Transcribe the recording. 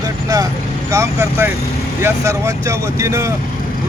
संघटना काम करतायत, या सर्वांच्या वतीनं.